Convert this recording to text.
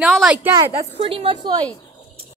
Not like that. That's pretty much like.